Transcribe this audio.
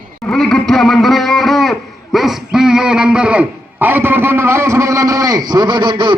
புலிக்குத்தி அம்மன் துணையோடு SPA நண்பர்கள் ஆயத்தப்படுத்தி. சிவகங்கை.